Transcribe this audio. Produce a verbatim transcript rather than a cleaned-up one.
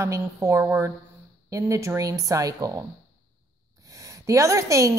Coming forward in the dream cycle. The other thing